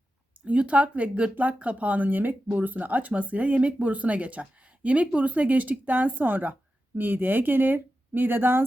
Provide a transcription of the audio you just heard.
Yutak ve gırtlak kapağının yemek borusunu açmasıyla yemek borusuna geçer. Yemek borusuna geçtikten sonra mideye gelir. Mideden